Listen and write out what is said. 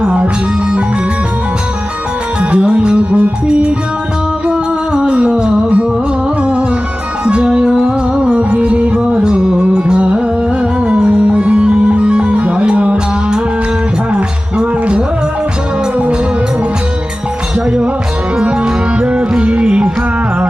জয় Gopi জন Vallabh, জয় গিরিবরধারী। জয় Radha Madhav, জয় কুঞ্জ Bihari.